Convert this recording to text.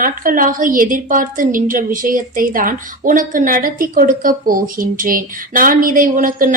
நாட்களாக எதிர்பார்த்து நின்ற விஷயத்தை தான் உனக்கு நடத்தி கொடுக்க போகின்றேன். நான் இதை உனக்கு.